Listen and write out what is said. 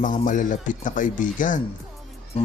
Mga malalapit na kaibigan.